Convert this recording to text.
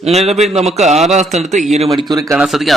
നിലവിൽ നമുക്ക് ആറാം സ്ഥാനത്ത് ഈ ഒരു മണിക്കൂറിൽ കാണാൻ സാധിക്കും.